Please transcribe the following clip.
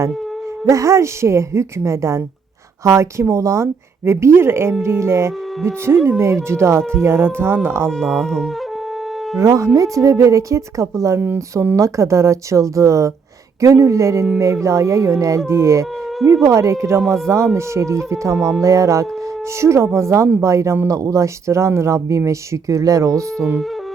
Ve her şeye hükmeden, hakim olan ve bir emriyle bütün mevcudatı yaratan Allah'ım. Rahmet ve bereket kapılarının sonuna kadar açıldığı, gönüllerin Mevla'ya yöneldiği mübarek Ramazan-ı Şerif'i tamamlayarak şu Ramazan bayramına ulaştıran Rabbime şükürler olsun.